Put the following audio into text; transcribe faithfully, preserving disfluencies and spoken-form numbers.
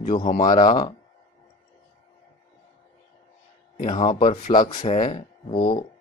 जो हमारा यहाँ पर फ्लक्स है वो।